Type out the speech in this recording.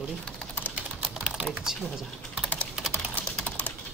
사이트 7로 가자.